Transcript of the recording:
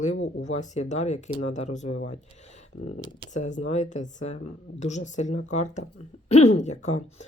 У вас є дар, який треба розвивати. Це, знаєте, це дуже сильна карта, яка